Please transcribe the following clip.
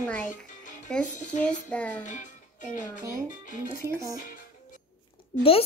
Like this, here's the thing on it. Bluetooth. This.